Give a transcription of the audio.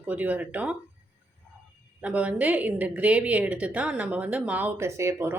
கொதி வரட்டும். நம்ம வந்து இந்த கிரேவியை எடுத்து தான் நம்ம வந்து மாவு பிசைய போகிறோம்.